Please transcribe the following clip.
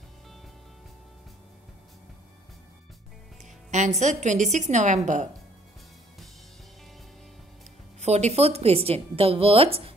Answer 26 November. 44th question. The words